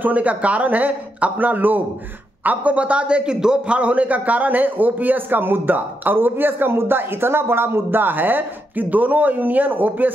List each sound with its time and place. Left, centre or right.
0.0 s a man's voice: right; by 3.7 s centre
3.7 s a man's voice: right